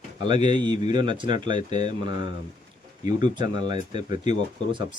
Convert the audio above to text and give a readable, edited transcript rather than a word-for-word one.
అలాగే ఈ వీడియో నచ్చినట్లయితే మన యూట్యూబ్ ఛానల్ అయితే ప్రతి ఒక్కరూ.